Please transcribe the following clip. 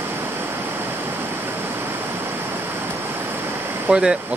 これで。